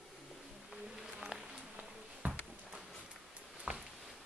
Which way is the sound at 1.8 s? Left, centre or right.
Right.